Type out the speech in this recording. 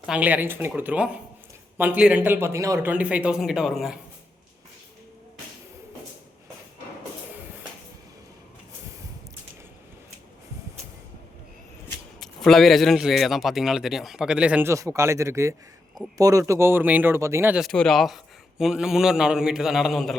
நாங்களே அரேஞ்ச் பண்ணி கொடுத்துருவோம். மந்த்லி ரெண்டல் பார்த்தீங்கன்னா ஒரு 25,000 கிட்ட வருங்க. ஃபுல்லாகவே ரெசிடென்ஷியல் ஏரியா தான், பார்த்தீங்கனாலும் தெரியும். பக்கத்துலேயே send Joseph college இருக்குது. Porur to Kovur main road பார்த்தீங்கன்னா ஜஸ்ட் ஒரு 300-400 மீட்டர் தான் நடந்து வந்துடலாம்.